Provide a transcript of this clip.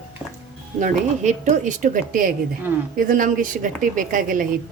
ನೋಡಿ, ಹಿಟ್ಟು ಇಷ್ಟು ಗಟ್ಟಿಯಾಗಿದೆ. ಇದು ನಮ್ಗೆ ಇಷ್ಟು ಗಟ್ಟಿ ಬೇಕಾಗಿಲ್ಲ ಹಿಟ್ಟು.